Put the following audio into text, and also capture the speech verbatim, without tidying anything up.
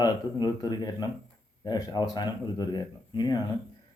ഭാഗത്ത് നിങ്ങളൊരു തെറി കയറ്റണം, ശേഷം അവസാനം ഒരു തെറി കയറ്റണം. ഇങ്ങനെയാണ്.